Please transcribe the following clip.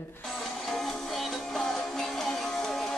The cold never bothered me anyway.